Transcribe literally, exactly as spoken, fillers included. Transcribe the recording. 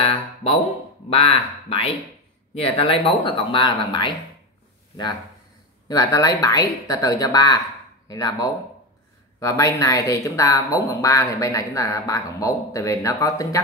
Là bốn, ba, bảy. Như là ta lấy bốn ta cộng ba là bằng bảy. Rồi. Như vậy ta lấy bảy ta trừ cho ba thì ra bốn. Và bên này thì chúng ta bốn cộng ba thì bên này chúng ta là ba cộng bốn, tại vì nó có tính chất.